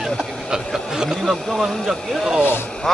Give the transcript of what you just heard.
임진강 평화 손잡기? 어.